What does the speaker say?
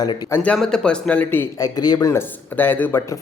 അഞ്ചാമത്തെ പേഴ്സണാലിറ്റി അഗ്രിയബിൾനെസ്, അതായത് ബട്ടർഫ്ലൈ.